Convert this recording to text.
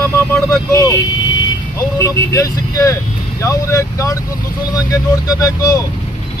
ಮಾಡಬೇಕು. ಅವರು ನಮ್ಮ ದೇಶಕ್ಕೆ ಯಾವುದೇ ಕಾರಣಕ್ಕೂ ನುಸುಳದಂಗೆ ನೋಡ್ಕೋಬೇಕು.